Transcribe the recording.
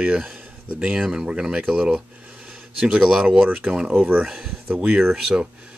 You the dam, and we're going to make a little, seems like a lot of water's going over the weir, so